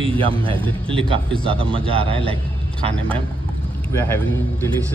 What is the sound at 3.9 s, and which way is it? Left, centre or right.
Speech, centre.